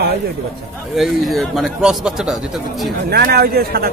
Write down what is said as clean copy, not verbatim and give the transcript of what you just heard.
এই মানে ক্রস বাচ্চাটা যেটা দিচ্ছি? না না, ওই যে সাদা।